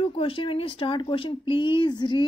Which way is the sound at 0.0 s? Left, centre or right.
Left.